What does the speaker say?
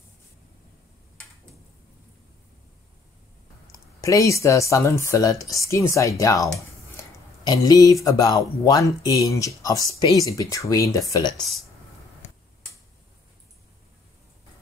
Place the salmon fillet skin side down and leave about 1 inch of space in between the fillets.